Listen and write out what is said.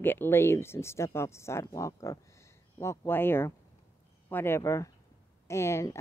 Get leaves and stuff off the sidewalk or walkway or whatever. And